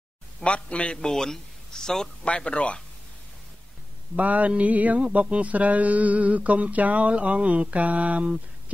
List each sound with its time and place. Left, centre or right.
0.4 s a man's voice: left
2.2 s speech: left
4.2 s mantra: right